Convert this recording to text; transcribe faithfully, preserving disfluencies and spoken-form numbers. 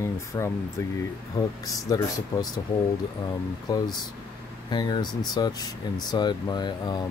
From the hooks that are supposed to hold um, clothes hangers and such inside my um,